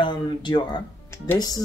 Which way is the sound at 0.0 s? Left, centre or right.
Centre.